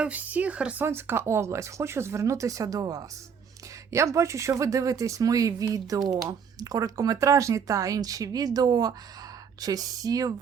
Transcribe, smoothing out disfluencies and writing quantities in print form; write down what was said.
Всі Херсонська область, хочу звернутися до вас. Я бачу, що ви дивитесь мої відео, короткометражні та інші відео часів.